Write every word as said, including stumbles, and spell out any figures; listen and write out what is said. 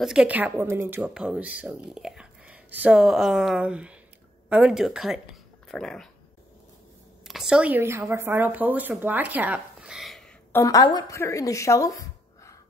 Let's get Catwoman into a pose, so yeah. So, um, I'm gonna do a cut for now. So here we have our final pose for Black Cat. Um, I would put her in the shelf,